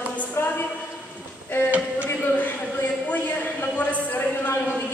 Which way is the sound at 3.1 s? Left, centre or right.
Left.